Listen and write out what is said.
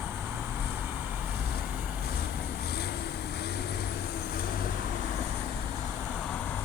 (no speech)